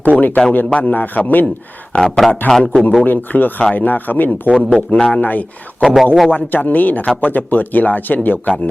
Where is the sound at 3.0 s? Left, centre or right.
Left.